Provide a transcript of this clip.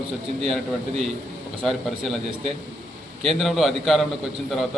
వచ్చింది అనేటువంటిది ఒకసారి పరిశీలన చేస్తే, కేంద్రంలో అధికారంలోకి వచ్చిన తర్వాత.